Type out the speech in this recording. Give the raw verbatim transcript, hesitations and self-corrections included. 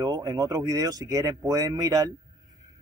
En otros videos, si quieren, pueden mirar.